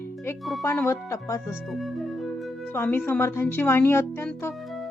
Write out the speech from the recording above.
एक कृपाणवत टप्पाच असतो. स्वामी समर्थांची वाणी अत्यंत.